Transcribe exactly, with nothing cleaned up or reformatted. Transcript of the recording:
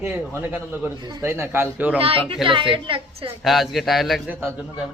অনেক আনন্দ করেছিস তাই না? কালকেও রং টং খেলেছে। হ্যাঁ, আজকে টায়ার্ড লাগছে, তার জন্য।